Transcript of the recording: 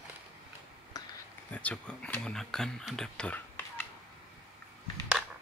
Kita coba menggunakan adaptor.